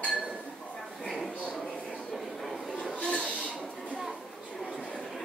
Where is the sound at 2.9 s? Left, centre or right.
Left.